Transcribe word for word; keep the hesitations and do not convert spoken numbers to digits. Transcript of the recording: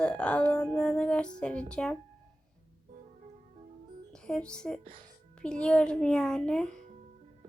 Alındığını göstereceğim. Hepsi biliyorum yani.